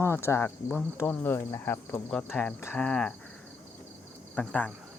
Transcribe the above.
จากเบื้องต้นเลยนะครับ ผมก็แทนค่า ต่างๆ